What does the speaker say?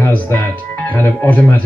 Has that kind of automatic.